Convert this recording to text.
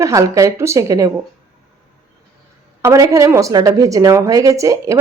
হালকা একটু সেঁকে নেব। আমার এখানে মশলাটা ভেজে নেওয়া হয়ে গেছে। এবার